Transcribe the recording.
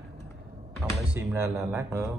Không lấy sim ra là lát nữa.